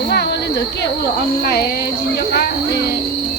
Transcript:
Ua li ntawd kiag ua los online tsis nco qab.